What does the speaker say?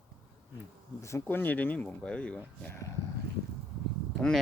무슨 꽃 이름이 뭔가요, 이거? 야, 동네.